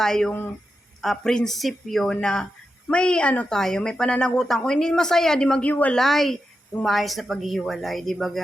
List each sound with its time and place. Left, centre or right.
0.0 s speech: centre
5.9 s a woman's voice: centre